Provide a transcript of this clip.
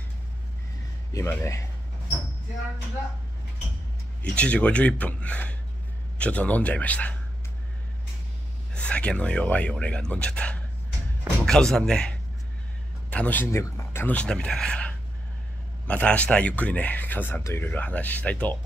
今ね、1時51分、ちょっと飲んじゃいました。酒の弱い俺が飲んじゃった。もうカズさんね、楽しんだみたいだから、また明日ゆっくりね、カズさんといろいろ話したいと。